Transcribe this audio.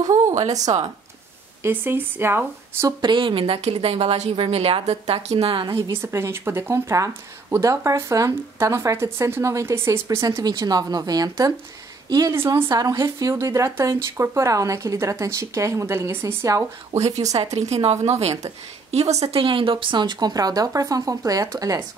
Uhul, olha só. Essencial Supreme, daquele da embalagem vermelhada, tá aqui na revista pra gente poder comprar. O Del Parfum tá na oferta de 196 por R$ 129,90. E eles lançaram o refil do hidratante corporal, né? Aquele hidratante chiquérrimo da linha Essencial. O refil sai R$ 39,90. E você tem ainda a opção de comprar o Del Parfum completo, aliás,